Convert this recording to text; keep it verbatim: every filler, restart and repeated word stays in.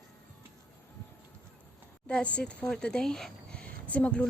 That's it for today. Kasi magluluto.